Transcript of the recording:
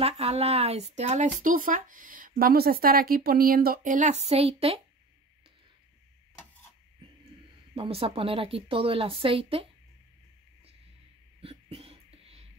A la estufa. Vamos a estar aquí poniendo el aceite. Vamos a poner aquí todo el aceite.